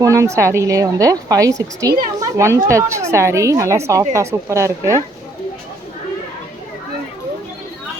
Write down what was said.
பூனம் சாரிலே வந்து 560 one touch saree. நல்லா சாஃப்டாக சூப்பராக இருக்குது.